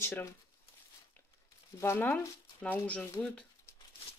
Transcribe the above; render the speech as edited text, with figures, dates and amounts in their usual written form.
Вечером банан на ужин будет.